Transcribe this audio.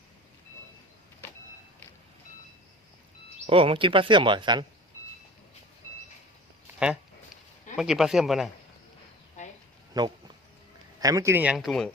โอ้มันกินปลาเสื่อมบ่สัน ฮะ มันกินปลาเสื่อมป่ะนะ ไป นก ให้มันกินอิหยังทุกมื้อ